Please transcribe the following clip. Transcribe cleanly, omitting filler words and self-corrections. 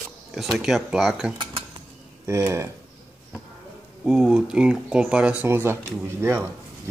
Essa aqui é a placa. Em comparação aos arquivos dela,